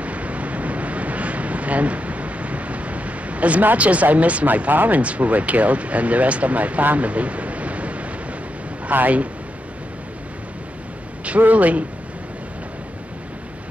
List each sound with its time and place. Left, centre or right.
0.0 s a sound: right
3.7 s speech: right
11.2 s speech: right